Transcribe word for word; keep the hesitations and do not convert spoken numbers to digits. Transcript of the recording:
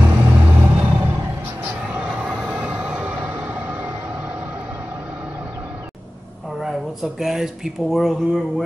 Alright, what's up guys, people, world, whoever,